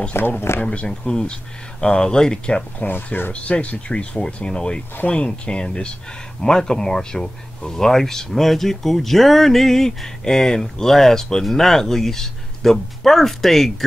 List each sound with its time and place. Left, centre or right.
0.1 s speech: left
0.7 s speech: centre
2.9 s speech: left
3.3 s speech: left; by 13.8 s centre